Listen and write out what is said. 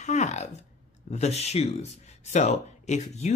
Have the shoes. So if you